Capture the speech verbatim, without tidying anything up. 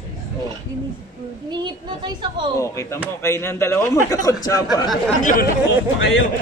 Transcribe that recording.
Oh. Ni-hypnotize ako. Oh, kita mo, kayo na ang dalawa magkakontsaba. Nagluloko pa kayo.